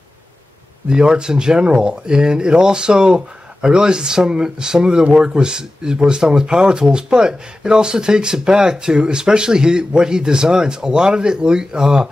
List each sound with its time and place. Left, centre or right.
0.8 s speech: right